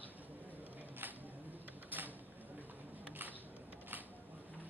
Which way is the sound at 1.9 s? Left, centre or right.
Right.